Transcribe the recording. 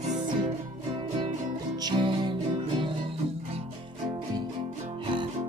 See, but generally be happy.